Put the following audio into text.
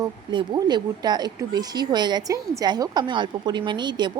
লেবুটা একটু বেশি হয়ে গেছে, যাই হোক আমি অল্প পরিমাণেই দেবো।